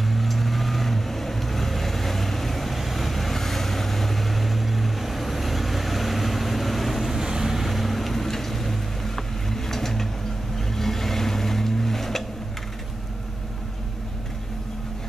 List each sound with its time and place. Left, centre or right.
0.0 s vehicle: centre
7.2 s vehicle: centre
7.6 s boat: centre
10.7 s vehicle: centre